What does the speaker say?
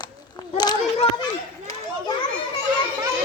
Robin, Robin.